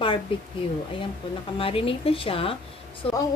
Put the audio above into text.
Barbecue. Ayan po, nakamarinate na siya. So, ang